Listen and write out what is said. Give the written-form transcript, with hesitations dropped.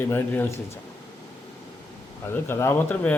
ആന്റണി അനുസരിച്ചാണ്. അത് കഥാപാത്രം.